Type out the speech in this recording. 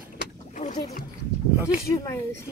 Oh, just use my.